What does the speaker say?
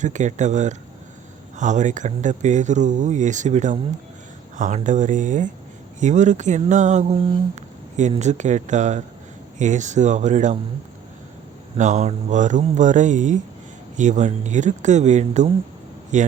கேட்டவர். அவரை கண்ட பேதுரு இயேசுவிடம், ஆண்டவரே, இவருக்கு என்ன ஆகும் என்று கேட்டார். இயேசு அவரிடம், நான் வரும் வரை இவன் இருக்க வேண்டும்.